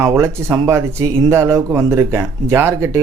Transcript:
நான் உழைச்சி சம்பாதிச்சு இந்த அளவுக்கு வந்திருக்கேன். யார்கிட்டயும்.